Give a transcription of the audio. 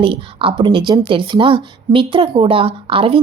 అప్పుడు నిజం తెలిసినా మిత్ర కూడా అరవింద్.